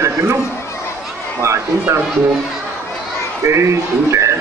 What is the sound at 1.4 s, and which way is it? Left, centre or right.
Speech, right.